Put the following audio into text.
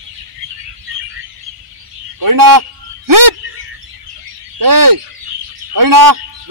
Koina, sit! Hey! Koina!